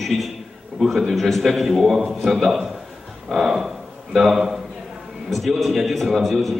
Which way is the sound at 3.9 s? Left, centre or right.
Right.